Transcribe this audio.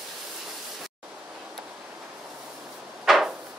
(no speech)